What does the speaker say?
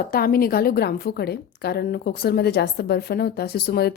आता आम्ही निघालो ग्रामफूकडे, कारण कोकसरमध्ये जास्त बर्फ नव्हता. सिसूमध्ये.